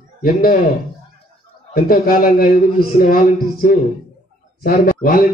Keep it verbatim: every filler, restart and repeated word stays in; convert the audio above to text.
ఎన్నో ఎంతో కాలంగా ఎదురు చూస్తున్న volunteers sir volunteer.